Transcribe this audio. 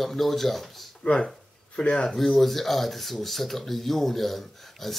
Up no jobs. Right. For the artists. We was the artists who set up the union and